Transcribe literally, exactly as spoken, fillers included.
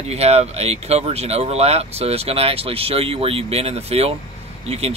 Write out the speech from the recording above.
You have a coverage and overlap, so it's gonna actually show you where you've been in the field. You can